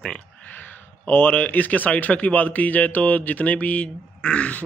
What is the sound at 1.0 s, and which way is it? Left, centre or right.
Speech, left.